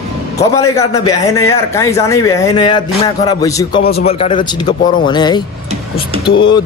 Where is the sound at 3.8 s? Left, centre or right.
Left.